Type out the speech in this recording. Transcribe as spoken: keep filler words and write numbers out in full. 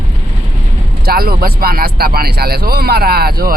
ચાલુ બસમાં નાસ્તા પાણી ચાલે છે. ઓ મારા જો.